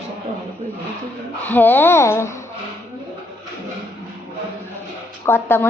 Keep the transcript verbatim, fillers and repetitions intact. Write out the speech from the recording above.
হ্যাঁ, কর্তা।